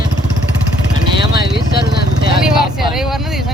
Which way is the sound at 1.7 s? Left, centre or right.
Left.